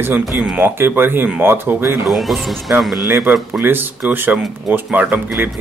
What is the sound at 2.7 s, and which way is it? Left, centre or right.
Speech, centre.